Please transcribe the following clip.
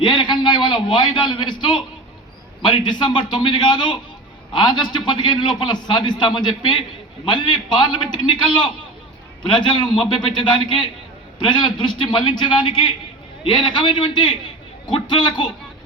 ఏ రకంగా ఇవాళ వాయిదాలు వేస్తూ మరి డిసెంబర్ 9 కాదు ఆగస్టు 15 లోపల సాధిస్తామని చెప్పి మళ్ళీ పార్లమెంట్ ఎన్నికల్లో ప్రజలను మభ్యపెట్టేదానికి, ప్రజల దృష్టి మళ్లించేదానికి ఏ రకమైనటువంటి కుట్రలకు